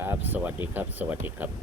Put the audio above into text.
ครับ สวัสดีครับ สวัสดีครับ